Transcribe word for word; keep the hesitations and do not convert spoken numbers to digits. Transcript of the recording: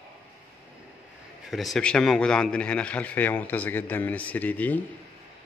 في ال reception موجودة عندنا هنا خلفية ممتازة جدا من ال ثري دي.